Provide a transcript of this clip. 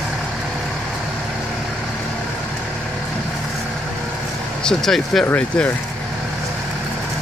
It's a tight fit right there.